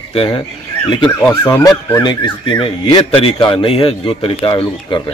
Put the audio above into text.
हैं, लेकिन असहमत होने की स्थिति में ये तरीका नहीं है जो तरीका लोग कर रहे हैं।